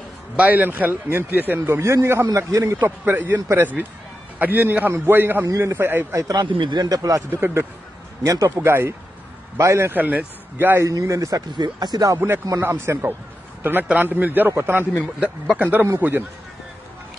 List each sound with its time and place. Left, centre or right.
0.4 s a man's voice: right
1.6 s a man's voice: right
6.1 s speech: right
6.4 s speech: right
7.2 s speech: right
8.2 s speech: right
8.5 s speech: right
9.9 s a man's voice: right
10.9 s speech: right
11.5 s speech: right
12.6 s a man's voice: right
15.1 s speech: centre
16.0 s a man's voice: right